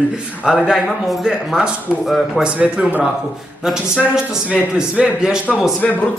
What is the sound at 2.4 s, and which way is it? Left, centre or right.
Speech, right.